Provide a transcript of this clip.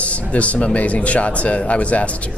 There's some amazing shots. I was asked.